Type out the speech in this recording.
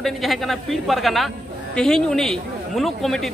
ᱡᱟᱦᱟᱸᱭ ᱠᱟᱱᱟ ᱯᱤᱲ ᱯᱟᱨᱜᱟᱱᱟ, ᱛᱮᱦᱮᱧ ᱩᱱᱤ ᱢᱩᱞᱩᱠ ᱠᱚᱢᱤᱴᱤ᱾